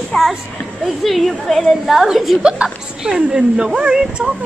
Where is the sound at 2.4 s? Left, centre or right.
Centre.